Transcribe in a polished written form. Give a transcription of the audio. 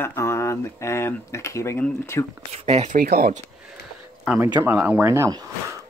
And the keyring and three cards. And my jumper that I'm wearing now.